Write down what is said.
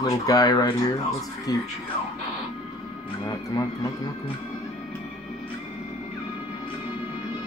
Little guy right here. Let's keep. Alright, come on, come on, come on, come on.